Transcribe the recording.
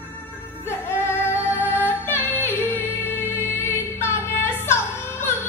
Về đây ta nghe sóng mưa.